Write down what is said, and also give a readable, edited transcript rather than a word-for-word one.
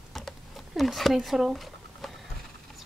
And this nice little